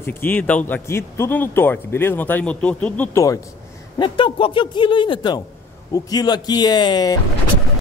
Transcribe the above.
Aqui, tudo no torque, beleza? Montagem de motor, tudo no torque. Netão, qual que é o quilo aí, Netão? O quilo aqui é...